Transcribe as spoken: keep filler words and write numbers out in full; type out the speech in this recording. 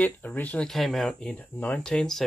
It originally came out in nineteen seventy.